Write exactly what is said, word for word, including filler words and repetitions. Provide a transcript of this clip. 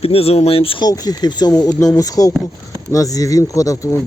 Під низом ми маємо сховки, і в цьому одному сховку у нас є VIN-код автомобіля.